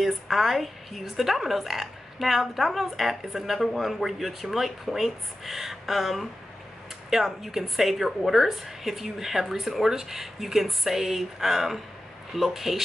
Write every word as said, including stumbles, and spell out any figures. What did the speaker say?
Is I use the Domino's app. Now, the Domino's app is another one where you accumulate points. Um, um, you can save your orders. If you have recent orders, you can save um, location.